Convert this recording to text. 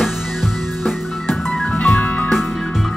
(no speech)